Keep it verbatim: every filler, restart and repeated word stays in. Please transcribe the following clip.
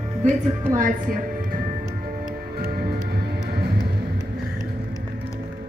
В этих платьях.